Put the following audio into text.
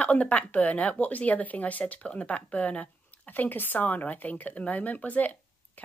On the back burner, what was the other thing I said to put on the back burner? I think Asana, I think, at the moment, was it?